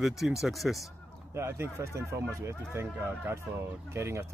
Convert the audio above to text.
The team success. Yeah, I think first and foremost we have to thank God for carrying us.